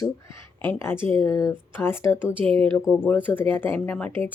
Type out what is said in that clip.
And આજે fast હતું, જે લોકો બોળસોત રહ્યા હતા એમના માટે.